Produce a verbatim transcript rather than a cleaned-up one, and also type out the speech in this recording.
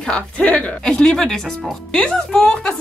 Charaktere. Ich liebe dieses Buch. Dieses Buch, das